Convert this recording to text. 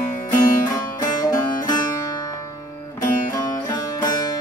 (no speech)